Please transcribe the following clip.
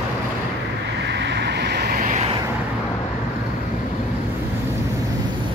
(no speech)